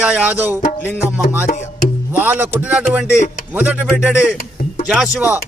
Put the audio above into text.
యాదవ్, లింగమ్మ మాదిగ. వాళ్ళ పుట్టినటువంటి మొదటి బిడ్డడే జాషువా.